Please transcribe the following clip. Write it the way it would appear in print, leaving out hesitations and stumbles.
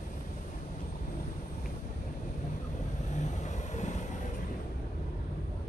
(no speech)